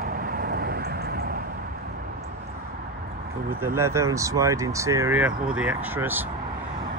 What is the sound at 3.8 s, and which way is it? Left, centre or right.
Speech, centre.